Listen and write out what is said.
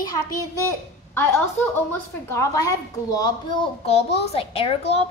Happy with it. I also almost forgot, but I have globbles, like air globbles.